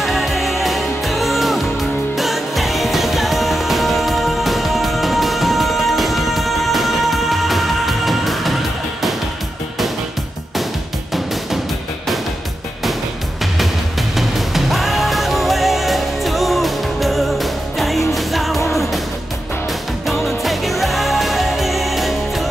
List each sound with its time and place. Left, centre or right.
0.0 s music: centre
14.1 s music: centre
20.1 s music: centre